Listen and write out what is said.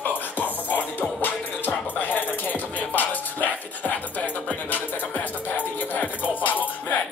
Bar for bar, they don't want it at the drop of a hat. I can't command violence. Laughing at the fact I bring another deck of master path, the path to go follow. Madness.